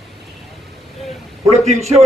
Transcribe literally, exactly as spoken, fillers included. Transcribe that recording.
पुढे तीनशे.